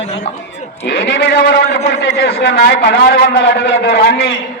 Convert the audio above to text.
8వ రౌండ్ పూర్తి చేసుకున్నాయి. 1600 అడుగుల దూరాన్ని.